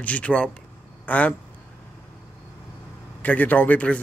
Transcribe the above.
J. Trump. Hein? Quand il est tombé président.